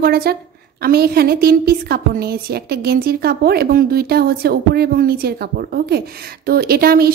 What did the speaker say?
করা যাক। আমি এখানে 3 পিস কাপড় নিয়েছি, একটা গেঞ্জির কাপড় এবং দুইটা হচ্ছে উপরের এবং নিচের কাপড়। ওকে, তো এটা আমি